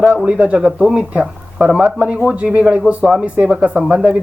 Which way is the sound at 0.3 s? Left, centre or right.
Right.